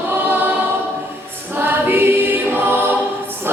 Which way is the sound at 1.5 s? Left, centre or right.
Right.